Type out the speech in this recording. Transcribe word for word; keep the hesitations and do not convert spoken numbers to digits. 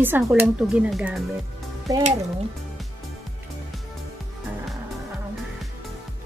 Minsan ko lang to ginagamit. Pero, uh,